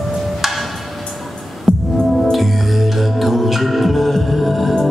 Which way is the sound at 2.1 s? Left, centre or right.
Centre.